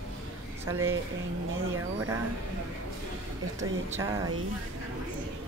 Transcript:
Sale en media hora. Estoy echada ahí.